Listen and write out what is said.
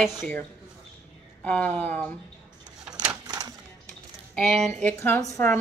Last year. And it comes from